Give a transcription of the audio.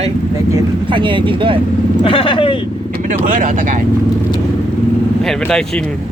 เลเจน ข้างเงจริงด้วย เห็นเป็นเดอะเพิร์ดเหรอตะไก่ เห็นเป็นไดคิง